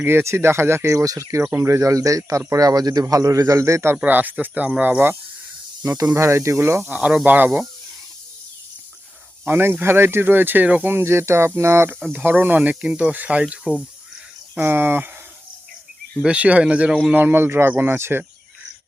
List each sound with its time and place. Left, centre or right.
0.0 s a man's voice: right
3.9 s speech: right
6.1 s speech: right
6.8 s speech: right
9.4 s speech: right
10.9 s speech: right
12.1 s speech: right
14.6 s speech: right
16.2 s speech: centre
17.2 s speech: right